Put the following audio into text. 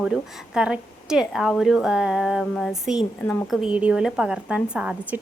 ഒരു കറക്റ്റ് ആ ഒരു സീൻ നമുക്ക് വീഡിയോയിൽ പകർത്താൻ സാധിച്ചിട്ടുണ്ട്.